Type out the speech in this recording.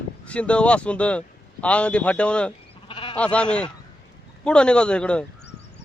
शिंद वासुंद आळंदी फाट्यावनं असं आम्ही पुढं निघायचो इकडं.